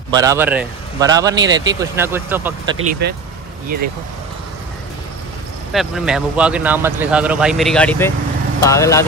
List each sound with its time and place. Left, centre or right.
0.1 s speech: centre
2.9 s speech: right
5.7 s speech: centre